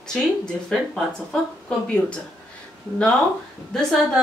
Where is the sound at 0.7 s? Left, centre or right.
Centre.